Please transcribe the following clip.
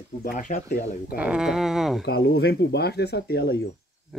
Por baixo é a tela aí. O calor vem por baixo dessa tela aí, ó.